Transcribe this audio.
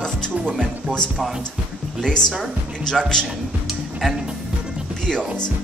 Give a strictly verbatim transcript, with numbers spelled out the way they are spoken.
Of two women postponed laser injection and peels.